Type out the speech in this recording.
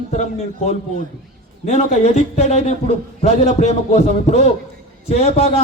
నేను కోల్పోవద్దు. నేను ఒక ఎడిక్టెడ్ అయినప్పుడు ప్రజల ప్రేమ కోసం ఇప్పుడు చేపగా.